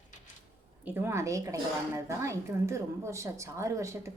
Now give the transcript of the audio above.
இதுவும் அதே கடையில் வாங்கினது தான். இது வந்து ரொம்ப வருஷம் ஆச்சு, 6 வருஷத்துக்கு.